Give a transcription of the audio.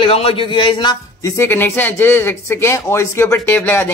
लगाऊंगा क्योंकि गाइस ना जिससे कनेक्शन अच्छे से रख सके, और इसके ऊपर टेप लगा देंगे।